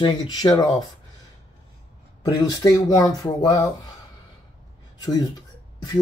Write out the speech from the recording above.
Saying it shut off, but it'll stay warm for a while. So if you